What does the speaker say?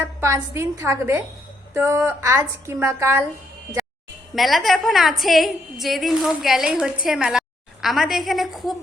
5 দিন থাকবে, তো আজ কিংবা কাল মেলা তো এখন আছেই, যেদিন হোক গেলেই হচ্ছে মেলা। আমাদের এখানে খুব।